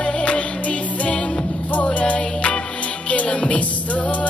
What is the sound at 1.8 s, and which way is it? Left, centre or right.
Music, left.